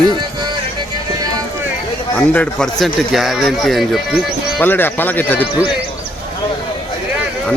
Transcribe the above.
100% guarantee అని చెప్పి పల్లెడి ఆ పలకెట్లా తిప్పు.